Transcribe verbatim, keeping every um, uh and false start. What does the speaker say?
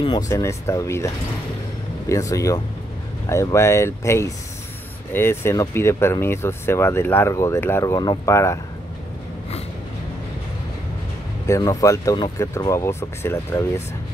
En esta vida, pienso yo. Ahí va el Pace. Ese no pide permiso, se va de largo, de largo, no para. Pero no falta uno que otro baboso que se le atraviesa.